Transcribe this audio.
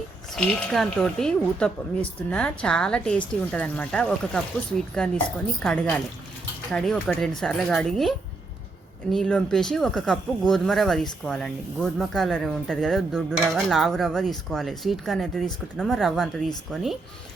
Sweet corn తోటి ఊతప్పం చేస్తున్నా, చాలా టేస్టీగా ఉంటుంది అనమాట. ఒక cup sweet corn తీసుకొని కడగాలి. కడిగి ఒక 2 సార్లు కడిగి నీళ్ళు వంపేసి ఒక కప్పు గోధుమ రవ్వ తీసుకోవాలండి. గోధుమ కలర్ ఉంటుంది కదా, దొడ్డు రవ్వ, లావు రవ్వ తీసుకోవాలి. స్వీట్ కార్న్ ఎంత తీసుకుంటున్నామో రవ్వ అంత తీసుకొని